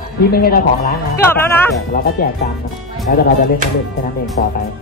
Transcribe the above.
ที่ไม่ใช่เจ้าของร้านนะ เกือบแล้วนะ เราก็แจกตามนะแล้วแต่เราจะเล่นไม่เล่นแค่นั้นเองต่อไป